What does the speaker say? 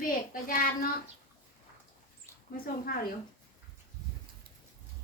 บรกกระยานเนาะ มาส่งข้าวเดี๋ยว